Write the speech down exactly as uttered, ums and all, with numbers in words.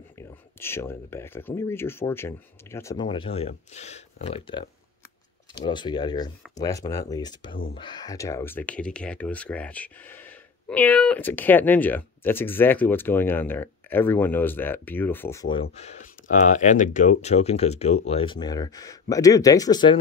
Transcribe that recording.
you know, chilling in the back. Like, let me read your fortune. I got something I want to tell you. I like that. What else we got here? Last but not least, boom, hot dogs. The kitty cat goes scratch. Meow. It's a cat ninja. That's exactly what's going on there. Everyone knows that. Beautiful foil. Uh, and the goat token, because goat lives matter. My dude, thanks for sending.